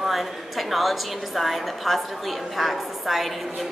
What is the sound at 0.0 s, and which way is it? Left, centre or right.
A woman's voice, centre.